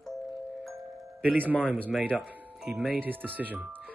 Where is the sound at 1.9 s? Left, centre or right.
Centre.